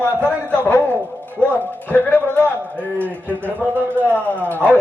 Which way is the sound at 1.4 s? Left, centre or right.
Left.